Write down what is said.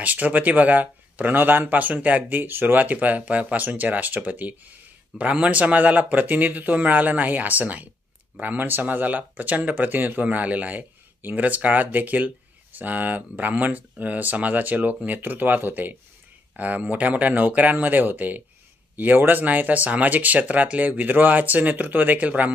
राष्ट्रपती बघा, प्रणवदानपासून ते अगदी सुरुवातीपासूनचे राष्ट्रपती. ब्राह्मण समाजाला प्रतिनिधित्व मिळालं नाही असं नाही, ब्राह्मण समाजाला प्रचंड प्रतिनिधित्व मिळालेलं आहे. इंग्रज काळात देखील ब्राह्मण समाजाचे लोक नेतृत्वात होते, मोठ्या मोठ्या नोकऱ्यांमध्ये होते. एवढंच नाही तर सामाजिक क्षेत्रातले विद्रोहाचं नेतृत्व देखील ब्राह्मण.